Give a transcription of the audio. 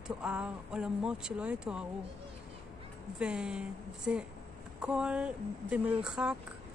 יתואר, עולמות שלא יתוארו. וזה הכל במרחק.